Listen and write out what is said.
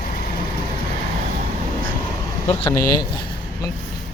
รถคันนี้มัน